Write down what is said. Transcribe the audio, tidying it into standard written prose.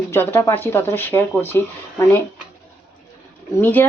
যতটা পারছি ততটা শেয়ার করছি, মানে নিজেরা।